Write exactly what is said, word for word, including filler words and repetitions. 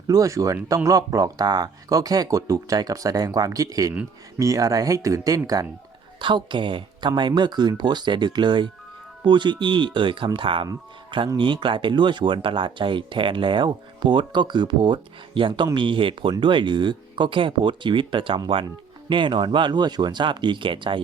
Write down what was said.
ลั่วฉวนต้องลอบกลอกตา ก็แค่กดถูกใจกับแสดงความคิดเห็น มีอะไรให้ตื่นเต้นกัน เถ้าแก่ ทำไมเมื่อคืนโพสต์เสียดึกเลย ปู้ชื่ออี้เอ่ยคำถาม ครั้งนี้กลายเป็นลั่วฉวนประหลาดใจแทนแล้ว โพสต์ก็คือโพสต์ ยังต้องมีเหตุผลด้วยหรือ ก็แค่โพสต์ชีวิตประจำวัน แน่นอนว่าลั่วฉวนทราบดีแก่ใจ